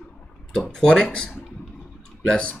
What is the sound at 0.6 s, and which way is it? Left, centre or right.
Speech, centre.